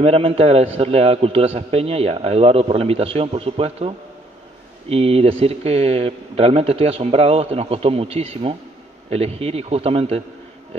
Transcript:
Primeramente agradecerle a Cultura Sáenz Peña y a Eduardo por la invitación, por supuesto, y decir que realmente estoy asombrado, nos costó muchísimo elegir y justamente